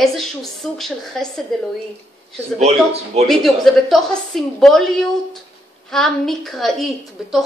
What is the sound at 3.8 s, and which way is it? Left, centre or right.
A woman's voice, centre.